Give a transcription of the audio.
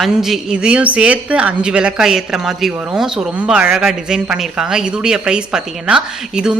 5 இதையும் சேர்த்து 5 விளக்கா ஏற்றுற மாதிரி வரும். ஸோ ரொம்ப அழகாக டிசைன் பண்ணியிருக்காங்க. இதோடைய ப்ரைஸ் பார்த்தீங்கன்னா இதுவுமே.